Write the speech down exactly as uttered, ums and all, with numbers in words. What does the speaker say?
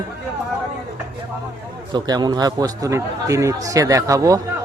তো কেমনভাবে প্রস্তুতি নিচ্ছে দেখাবো।